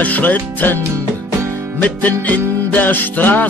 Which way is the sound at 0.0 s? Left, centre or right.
Left.